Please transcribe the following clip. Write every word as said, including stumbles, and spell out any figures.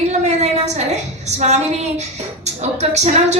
మీదైనా సరే స్వామిని ఒక్క క్షణం.